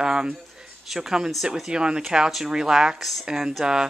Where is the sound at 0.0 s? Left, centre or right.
Centre.